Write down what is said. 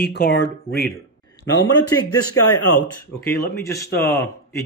card reader. Now I'm going to take this guy out. Okay, let me just